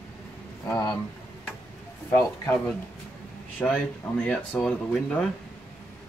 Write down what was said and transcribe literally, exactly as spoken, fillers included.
Um, felt covered shade on the outside of the window.